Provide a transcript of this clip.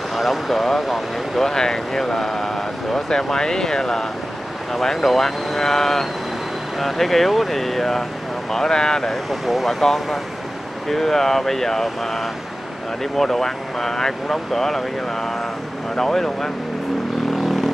Đóng cửa, còn những cửa hàng như là sửa xe máy hay là bán đồ ăn thiết yếu thì mở ra để phục vụ bà con thôi. Chứ bây giờ mà đi mua đồ ăn mà ai cũng đóng cửa là coi như là đói luôn á.